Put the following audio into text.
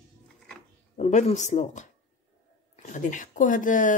البيض مسلوق. غادي نحكو هاد.